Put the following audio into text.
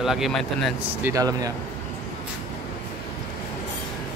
Lagi maintenance di dalamnya.